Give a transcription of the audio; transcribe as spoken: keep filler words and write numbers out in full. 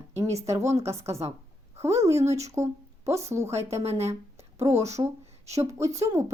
І містер Вонка сказав: "Хвилиночку, послухайте мене. Прошу, щоб у цьому